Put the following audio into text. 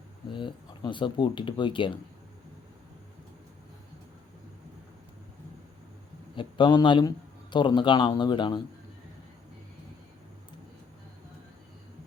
ഇത് ഉടമസ്ഥ പൂട്ടിയിട്ട് പോയിക്കാണ്. എപ്പം വന്നാലും തുറന്ന് കാണാവുന്ന വീടാണ്.